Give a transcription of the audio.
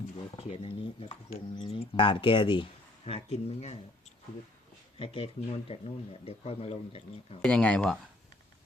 เดี๋ยวเขียนอย่างนี้แล้วก็วงในนี้ ดาดแกดิ หากินไม่ง่ายหรอกชีวิตให้แกคำนวณจากนู่นแหละเดี๋ยวค่อยมาลงจากนี้เอา เป็นยังไงพ่อ?